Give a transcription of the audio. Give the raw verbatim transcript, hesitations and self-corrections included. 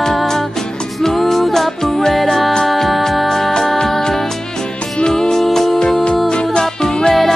Smooth operator. Smooth operator.